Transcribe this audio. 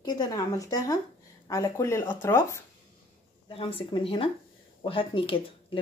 كده أنا عملتها على كل الأطراف. ده همسك من هنا وهتني كده.